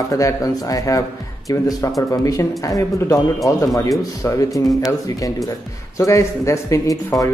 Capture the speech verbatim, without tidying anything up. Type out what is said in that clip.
After that, once I have given this proper permission, I'm able to download all the modules. So everything else you can do that. So guys, that's been it for you.